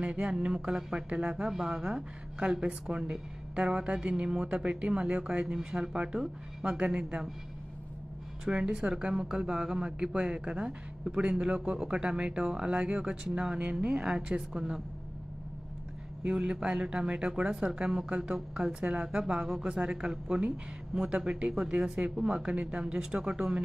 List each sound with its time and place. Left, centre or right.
0.0 s a woman's voice: right
8.5 s a woman's voice: centre
16.3 s a woman's voice: centre
19.4 s speech: centre
19.7 s a woman's voice: centre